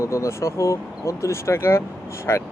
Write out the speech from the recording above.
সহ 29 টাকা 60।